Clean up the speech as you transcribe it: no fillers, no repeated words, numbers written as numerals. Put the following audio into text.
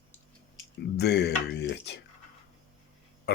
9.